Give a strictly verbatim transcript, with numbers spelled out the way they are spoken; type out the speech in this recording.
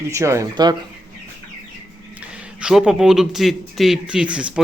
Включаємо, так? Що по поводу пті- тієї птиці?